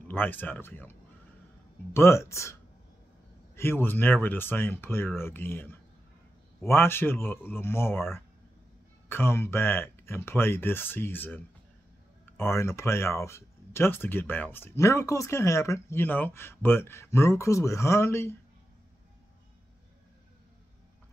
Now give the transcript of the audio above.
Lights out of him. But he was never the same player again. Why should Lamar come back and play this season or in the playoffs just to get bounced? Miracles can happen, you know, but miracles with Huntley?